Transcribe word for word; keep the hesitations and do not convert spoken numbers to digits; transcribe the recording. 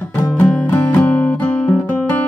(no speech)